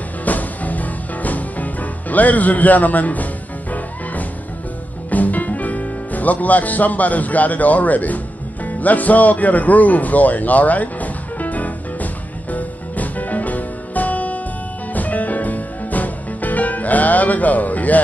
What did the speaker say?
Ladies and gentlemen, look like somebody's got it already. Let's all get a groove going, all right? There we go, yeah.